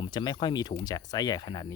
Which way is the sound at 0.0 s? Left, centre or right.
Centre.